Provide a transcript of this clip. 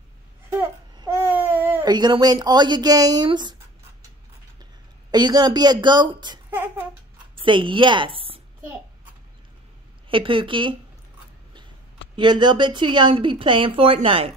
Are you going to win all your games? Are you going to be a goat? Say yes. Yeah. Hey, Pookie. You're a little bit too young to be playing Fortnite.